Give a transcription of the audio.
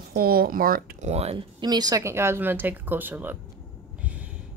Hole marked one. Give me a second, guys. I'm going to take a closer look.